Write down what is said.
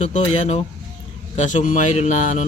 To, yan oh. Kaso mga idol na ano.